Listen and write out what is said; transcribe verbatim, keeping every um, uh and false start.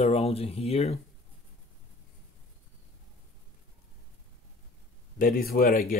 Around here, that is where I get.